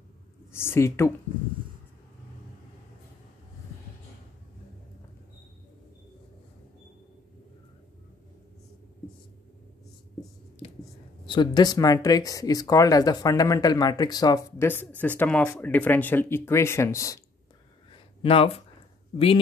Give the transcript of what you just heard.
C2. So this matrix is called as the fundamental matrix of this system of differential equations. Now we